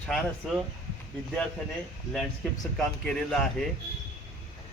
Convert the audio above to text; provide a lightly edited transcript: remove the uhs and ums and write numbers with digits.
छान असं विद्यार्थ्याने लँडस्केपचं काम केलेलं आहे.